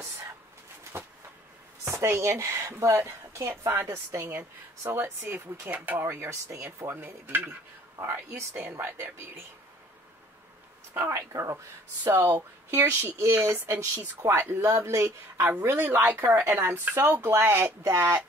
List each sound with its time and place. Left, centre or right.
0.9 s a sound: right
1.9 s speech: right
10.9 s speech: right
15.6 s speech: right